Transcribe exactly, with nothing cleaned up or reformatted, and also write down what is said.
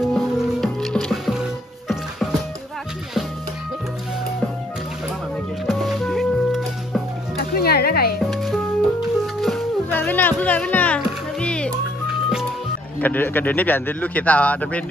အခုညာရခိုင် ခုကမနာခုကမနာနဘီ ကဒကဒနေပြန်ลูกခေတာတမ။